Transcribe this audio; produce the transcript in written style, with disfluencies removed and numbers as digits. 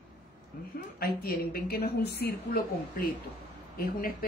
Ahí tienen, ven que no es un círculo completo, es una especie.